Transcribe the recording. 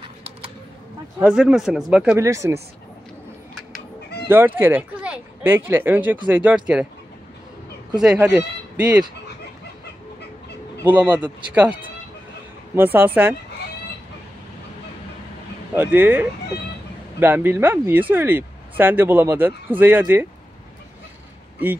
Hazır mısınız? Bakabilirsiniz. 4 kere. Kuzey. Bekle. Önce Kuzey 4 kere. Kuzey hadi. 1. Bulamadın. Çıkart. Masal sen. Hadi. Ben bilmem. Niye söyleyeyim? Sen de bulamadın. Kuzey hadi.